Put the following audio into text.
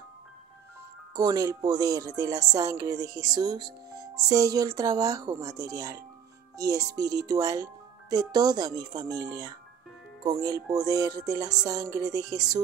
Con el poder de la sangre de Jesús, sello el trabajo material y espiritual de toda mi familia. Con el poder de la sangre de Jesús.